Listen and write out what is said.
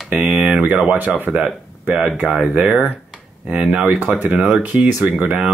And we got to watch out for that bad guy there. And now we've collected another key, so we can go down.